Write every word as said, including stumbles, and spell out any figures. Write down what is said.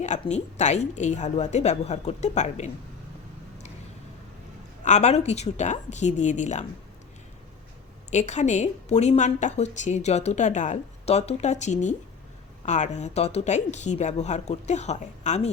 আপনি তাই এই হালুয়াতে ব্যবহার করতে পারবেন। আবারও কিছুটা ঘি দিয়ে দিলাম। এখানে পরিমাণটা হচ্ছে যতটা ডাল ততটা চিনি আর ততটাই ঘি ব্যবহার করতে হয়। আমি।